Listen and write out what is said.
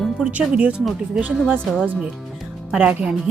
पुढच्या व्हिडिओचं नोटिफिकेशन तुम्हाला सहज मिळेल. मराठी आणि